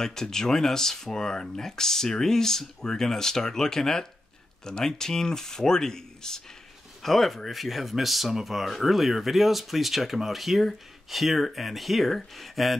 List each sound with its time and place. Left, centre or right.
0.0 s speech: centre